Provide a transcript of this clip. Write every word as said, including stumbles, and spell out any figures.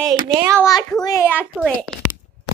Now I quit. I quit.